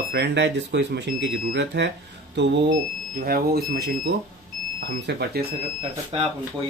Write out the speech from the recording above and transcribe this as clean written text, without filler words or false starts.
Friend है जिसको इस मशीन की ज़रूरत है तो वो जो है वो इस मशीन को हमसे परचेस कर सकता है। आप उनको।